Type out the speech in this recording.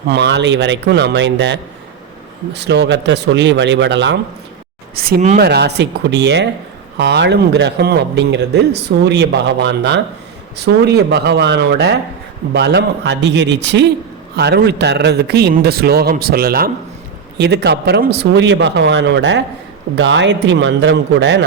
மாலை வரைக்கும் நம்ம இந்த ஸ்லோகத்தை சொல்லி வழிபடலாம். சிம்ம ராசிக்குரிய ஆளும் கிரகம் அப்படிங்கிறது சூரிய பகவான் தான். சூரிய பகவானோட பலம் அதிகரித்து அருள் தர்றதுக்கு இந்த ஸ்லோகம் சொல்லலாம். இதுக்கப்புறம் சூரிய பகவானோட காயத்ரி மந்திரம் கூட.